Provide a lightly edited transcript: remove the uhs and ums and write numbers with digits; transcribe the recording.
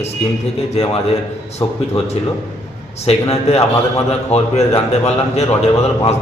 Scheme থেকে যে আমাদের শোকপিট হচ্ছিল, সেখানেতে আপনাদের মাধ্যমে খবর পেয়ে জানতে পারলাম যে রডের বদল বাঁশ।